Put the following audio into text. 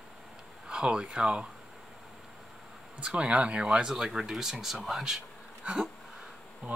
Holy cow. What's going on here? Why is it like reducing so much?